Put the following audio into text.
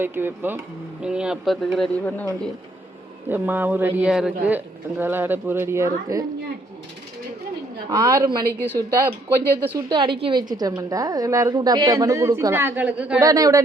வைப்போம். இனி அப்பத்துக்கு ரெடி பண்ண வேண்டிய மாவு ரெடியாக இருக்குது. அங்கால அடுப்பு ரெடியாக இருக்குது. 6 மணிக்கு சுட்டா கொஞ்சத்தை சுட்டு அடுக்கி வச்சுட்டோம்டா எல்லாருக்கும் டப் டப்புன்னு கொடுக்கலாம். உடனே உடனே.